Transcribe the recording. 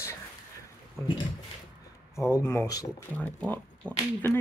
Almost looks like, what even